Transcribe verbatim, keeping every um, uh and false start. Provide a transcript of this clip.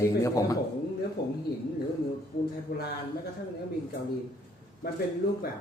เนื้อผง ผงเนื้อผงหินหรือเนื้อปูนไทยโบราณแม้กระทั่งเนื้อบินเกาหลี มันเป็นรูปแบบ